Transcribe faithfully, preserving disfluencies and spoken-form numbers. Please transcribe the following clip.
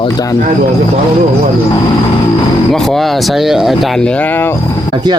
อาจารย์ ดวงจะขอเราด้วยว่านี่ มาขออาศัยอาจารย์แล้วเทียน